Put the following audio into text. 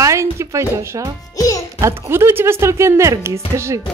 Аленький пойдешь, а? Откуда у тебя столько энергии, скажи?